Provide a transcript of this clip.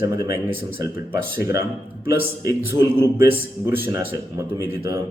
त्यामध्ये magnesium sulphate 500 gram plus एक झोल ग्रुप बेस बुरशीनाशक. मग तुम्ही तिथं